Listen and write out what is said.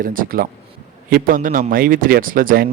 தெரிஞ்சுக்கலாம். இப்போ வந்து நான் மைவி 3 ஆட்ஸில் ஜாயின்.